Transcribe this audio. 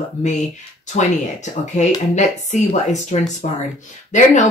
May 20th, okay? And let's see what is transpiring. They're now.